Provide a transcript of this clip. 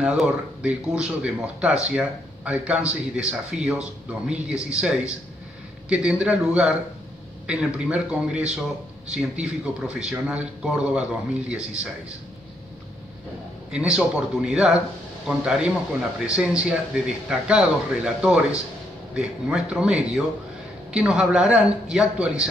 Ganador del curso de Hemostasia, Alcances y Desafíos 2016, que tendrá lugar en el primer Congreso Científico Profesional Córdoba 2016. En esa oportunidad contaremos con la presencia de destacados relatores de nuestro medio que nos hablarán y actualizarán.